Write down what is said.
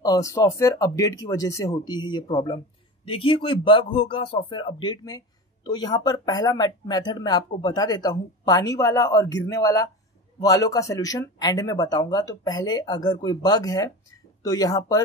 Software update की वजह से होती है ये प्रॉब्लम। देखिए, कोई बग होगा सॉफ्टवेयर अपडेट में, तो यहाँ पर पहला मेथड मैं आपको बता देता हूँ। पानी वाला और गिरने वालों का सोल्यूशन एंड में बताऊंगा। तो पहले अगर कोई बग है तो यहाँ पर